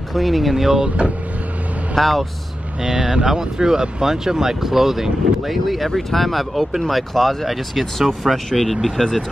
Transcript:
Cleaning in the old house, and I went through a bunch of my clothing. Lately, every time I've opened my closet, I just get so frustrated because it's